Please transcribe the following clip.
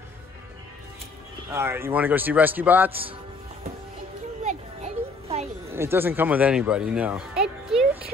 All right, you want to go see Rescue Bots? It doesn't with anybody. It doesn't come with anybody, no. It do.